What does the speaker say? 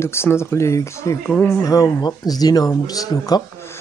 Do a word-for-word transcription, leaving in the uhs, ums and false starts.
دوك الصنادق اللي قلت لكم ها هما زديناهم بالسلوكه.